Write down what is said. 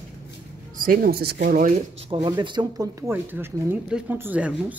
Sei não, se esse Corolla deve ser 1.8, eu acho que não é nem 2.0, não.